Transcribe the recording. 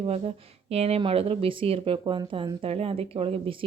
ಇವಾಗ ಏನೇ ಮಾಡಿದ್ರು ಬಿಸಿ ಇರಬೇಕು ಅಂತ ಅಂತಾಳೆ. ಅದಕ್ಕೆ ಅವಳಿಗೆ ಬಿಸಿ.